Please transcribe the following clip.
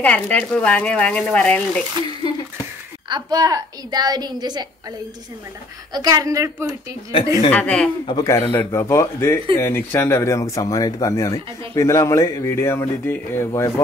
Current അടുപ്പ് വാങ്ങ വാങ്ങെന്ന് പറയലുണ്ട്. അപ്പൊ ഇതാ ഒരു ഇഞ്ചക്ഷൻ, അല്ല ഇഞ്ചക്ഷൻ വേണ്ട, കറണ്ട് അടുപ്പ് കിട്ടിയിട്ടുണ്ട്. അതെ, അപ്പൊ കറണ്ട് അടുപ്പ്. അപ്പൊ ഇത് നിക്ഷാന്റെ അവര് നമുക്ക് സമ്മാനമായിട്ട് തന്നെയാണ്. അപ്പൊ ഇന്നലെ നമ്മള് വീഡിയോ ചെയ്യാൻ വേണ്ടിട്ട് പോയപ്പോ.